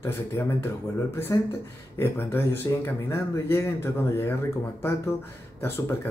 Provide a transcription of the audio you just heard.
Entonces efectivamente los vuelve al presente y después entonces ellos siguen caminando y llegan. Entonces cuando llega Rico McPato está súper